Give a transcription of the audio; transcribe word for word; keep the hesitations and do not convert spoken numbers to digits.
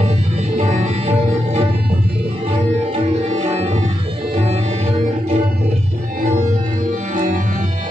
(no speech)